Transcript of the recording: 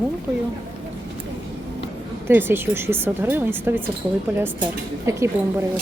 Гумкою. 1600 гривень, 100% поліестер. Такі бомбери.